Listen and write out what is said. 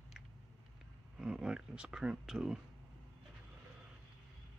I don't like this crimp tool.